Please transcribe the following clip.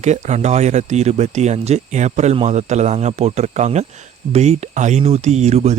2025 April மாதத்தில் தாங்க போட்டிருக்காங்க. வெயிட் 520.